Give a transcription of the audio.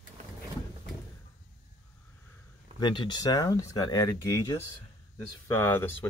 Vintage sound. It's got added gauges. This the